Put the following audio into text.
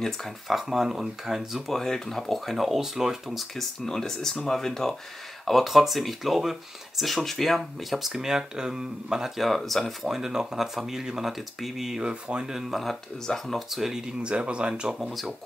Jetzt kein Fachmann und kein Superheld und habe auch keine Ausleuchtungskisten und es ist nun mal Winter. Aber trotzdem, ich glaube, es ist schon schwer. Ich habe es gemerkt, man hat ja seine Freunde noch, man hat Familie, man hat jetzt Baby, Freundin, man hat Sachen noch zu erledigen, selber seinen Job, man muss ja auch